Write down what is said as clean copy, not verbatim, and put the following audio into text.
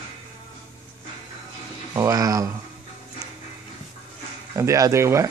Wow. And the other one?